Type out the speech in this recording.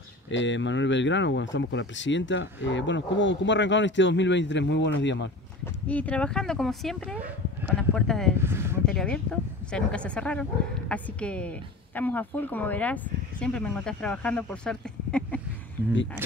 Manuel Belgrano. Bueno, estamos con la presidenta. Bueno, ¿cómo arrancaron este 2023? Muy buenos días, Mar. Y trabajando como siempre, con las puertas del centro comunitario abierto, o sea, nunca se cerraron. Así que estamos a full, como verás. Siempre me encontrás trabajando, por suerte.